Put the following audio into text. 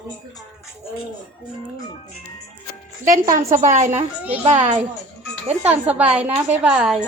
เล่นตามสบายนะ บ๊ายบาย เล่นตามสบายนะ บ๊ายบาย